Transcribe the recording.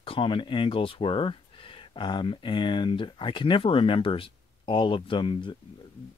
common angles were, and I can never remember all of them.